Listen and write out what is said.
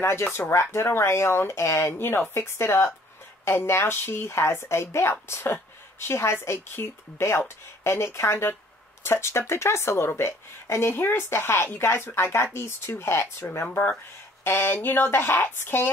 And I just wrapped it around and, you know, fixed it up. And now she has a belt. She has a cute belt, and it kind of touched up the dress a little bit. And then here's the hat. You guys, I got these two hats, remember? And, you know, the hats can